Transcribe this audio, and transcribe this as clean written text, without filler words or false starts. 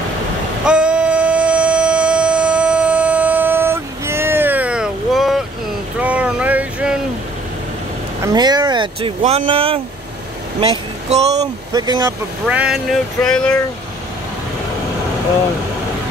Oh yeah, what in tarnation? I'm here at Tijuana, Mexico, picking up a brand new trailer.